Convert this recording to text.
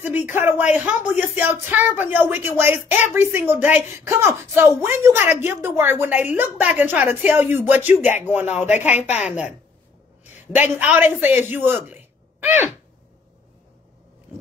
To be cut away. Humble yourself. Turn from your wicked ways every single day. Come on. So when you got to give the word, when they look back and try to tell you what you got going on, they can't find nothing. All they can say is you ugly.